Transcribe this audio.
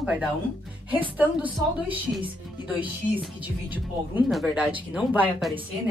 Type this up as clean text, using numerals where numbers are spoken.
Vai dar 1, restando só o 2x. E 2x que divide por 1, na verdade, que não vai aparecer, né?